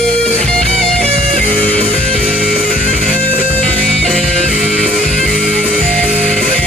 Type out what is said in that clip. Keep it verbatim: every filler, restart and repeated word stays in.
(no speech)